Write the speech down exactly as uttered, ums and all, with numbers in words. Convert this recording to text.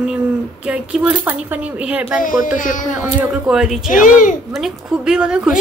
কি বলতো, funny funny hair band করতো, সেরকম আমি ওকে করে দিচ্ছি। আমার মানে খুবই মানে খুশি।